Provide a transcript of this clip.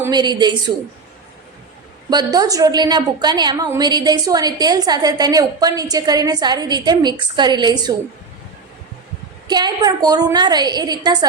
ઉમેરી દઈશું. બધો જ રોટલીના ભૂક્કાને આમાં ઉમેરી દઈશું અને તેલ સાથે તેને ઉપર નીચે કરીને સારી રીતે મિક્સ કરી લઈશું. ક્યાંય પણ કોરું ના રહે એ રીતના.